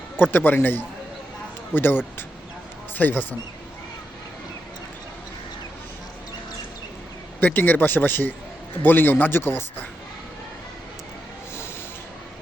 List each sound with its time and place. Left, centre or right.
0.2 s a man's voice: left
7.3 s a man's voice: left